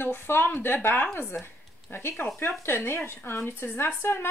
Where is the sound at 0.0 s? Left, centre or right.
Left.